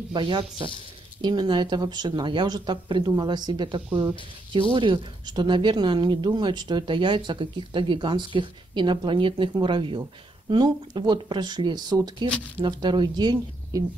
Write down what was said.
Боятся именно этого пшена. Я уже так придумала себе такую теорию, что, наверное, они думают, что это яйца каких-то гигантских инопланетных муравьев. Ну, вот прошли сутки, на второй день. И